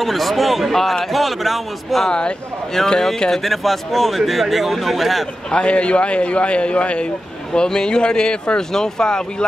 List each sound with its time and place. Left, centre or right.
0.0 s speech: centre
2.0 s a man's voice: left
2.8 s speech: centre
5.5 s a man's voice: left
8.5 s speech: centre